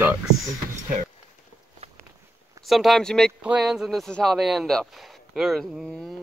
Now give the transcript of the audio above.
Sucks. This is terrible. Sometimes you make plans and this is how they end up. There is.